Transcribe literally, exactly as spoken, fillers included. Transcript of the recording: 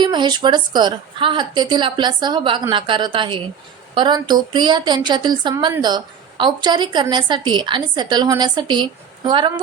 महेश वडसकर हा हत्येतील आपला सहभाग नाकारत आहे, परंतु प्रिया त्यांच्यातील संबंध औपचारिक करण्यासाठी आणि सेटल होण्यासाठी वारंवार.